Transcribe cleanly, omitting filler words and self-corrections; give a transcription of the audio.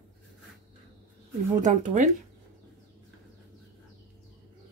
ال boudin طويل.